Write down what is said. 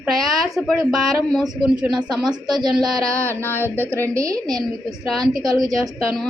ప్రయాసపడి భారం మోసుకొనుచున్న సమస్త జనులారా, నా యొద్దకు రండి, నేను మీకు విశ్రాంతి కలుగు చేస్తాను.